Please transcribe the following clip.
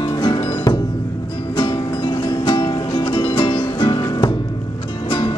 (no speech)